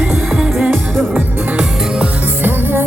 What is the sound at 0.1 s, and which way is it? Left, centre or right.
Music, centre.